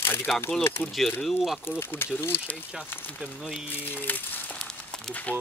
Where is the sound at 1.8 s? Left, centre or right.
Left.